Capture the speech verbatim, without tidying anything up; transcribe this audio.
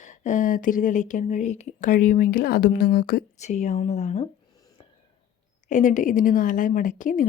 തിരി തെളിയിക്കാൻ കഴി കഴിയുമെങ്കിൽ അതും നിങ്ങൾക്ക് ചെയ്യാവുന്നതാണ്. എന്നിട്ട് ഇതിനെ നാലായി മടക്കി നിങ്ങൾ.